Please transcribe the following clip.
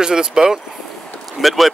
Of this boat? Midway.